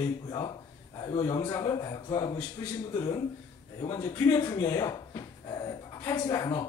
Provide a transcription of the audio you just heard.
있고요. 이 영상을 구하고 싶으신 분들은 이건 이제 비매품이에요. 팔지를 않아.